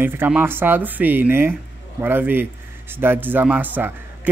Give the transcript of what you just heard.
Fica amassado feio, né? Bora ver se dá de desamassar.